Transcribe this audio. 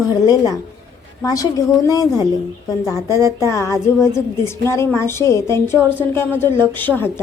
भरलेला. मासे घेऊन नाही झाले, पण जाता जाता आजूबाजूक दिसणारे मासे त्यांच्यावरसून काय माझं लक्ष.